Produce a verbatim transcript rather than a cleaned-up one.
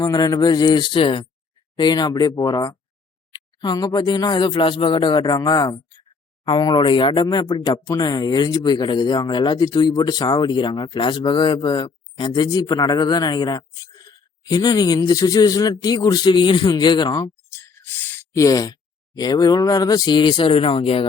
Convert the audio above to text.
அவங்க ரெண்டு பேரும் ஜெயிச்சுட்டு ரெயினா அப்படியே போகிறான். அங்கே பார்த்தீங்கன்னா ஏதோ ஃப்ளாஷ்பேக்காட்ட காட்டுறாங்க. அவங்களோட இடமே அப்படி டப்புன்னு எரிஞ்சு போய் கிடக்குது. அவங்க எல்லாத்தையும் தூக்கி போட்டு சாவடிக்கிறாங்க. ஃப்ளாஷ்பேக்காக இப்போ எனக்கு தெரிஞ்சு இப்போ நடக்கிறதா நினைக்கிறேன். என்ன நீங்கள் இந்த சுச்சுவேஷனில் டீ குடிச்சிட்டு இருக்கீங்கன்னு கேட்குறான். ஏ எவ்வளோ நேரம் தான் சீரியஸாக இருக்குன்னு அவன் கேட்குறான்.